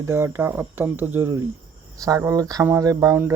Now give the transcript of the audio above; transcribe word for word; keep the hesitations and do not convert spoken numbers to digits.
দেওয়াটা অত্যন্ত জরুরি। ছাগল খামারে বাউন্ডারি।